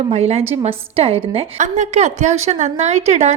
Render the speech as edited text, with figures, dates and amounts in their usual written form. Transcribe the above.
മൈലാഞ്ചി മസ്റ്റായിരുന്നേ. അന്നൊക്കെ അത്യാവശ്യം നന്നായിട്ട് ഇടാൻ.